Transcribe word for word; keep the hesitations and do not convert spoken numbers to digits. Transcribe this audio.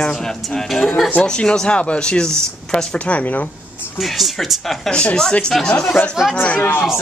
Still have to tie it up. Well, she knows how, but she's pressed for time, you know? Pressed for time. She's sixty. She's pressed for time.